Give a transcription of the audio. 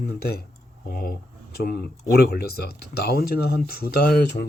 했는데 좀 오래 걸렸어요. 나온 지는 한 2달 정도.